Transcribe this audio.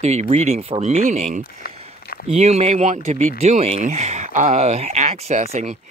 To be reading for meaning, you may want to be doing accessing.